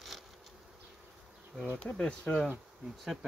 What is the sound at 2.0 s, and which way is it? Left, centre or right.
Speech, centre.